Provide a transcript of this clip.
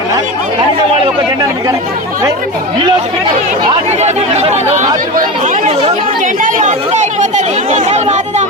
కనీసం వాళ్ళు ఒక జెండాని మీకు జెండాలు మార్చితే అయిపోతుంది. జెండాలు మారుదాం.